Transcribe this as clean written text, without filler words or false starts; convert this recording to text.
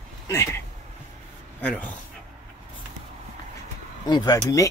Alors, on va allumer.